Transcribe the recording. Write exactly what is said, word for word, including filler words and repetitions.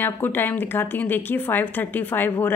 आपको टाइम दिखाती हूँ, देखिए five thirty five हो रहा है।